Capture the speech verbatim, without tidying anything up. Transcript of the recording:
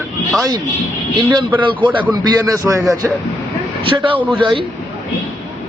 আইন, Indian penal code, এখন BNS হয়ে গেছে, সেটা অনুযায়ী।